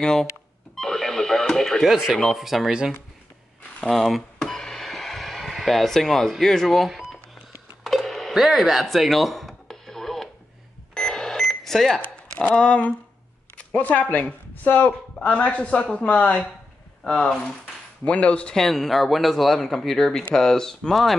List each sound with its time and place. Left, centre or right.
0.0 s speech: centre
0.7 s alarm clock: centre
1.9 s speech: centre
3.9 s a sound: centre
12.0 s a sound: left
12.5 s speech: centre
18.5 s speech: centre